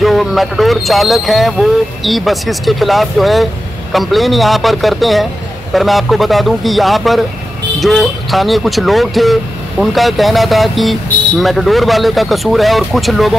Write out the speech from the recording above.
जो मेटाडोर चालक हैं वो ई बसेस के खिलाफ जो है कंप्लेन यहाँ पर करते हैं। पर मैं आपको बता दूं कि यहाँ पर जो स्थानीय कुछ लोग थे उनका कहना था कि मेटाडोर वाले का कसूर है और कुछ लोगों।